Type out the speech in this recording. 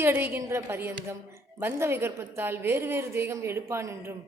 அடைகின்ற பரியந்தம் பந்த விகற்பத்தால் வேறு வேறு தேகம் எடுப்பான் என்றும்.